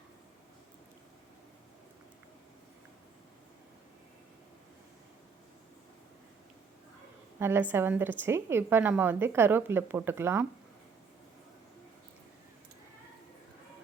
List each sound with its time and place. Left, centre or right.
7.3 s a woman's voice: centre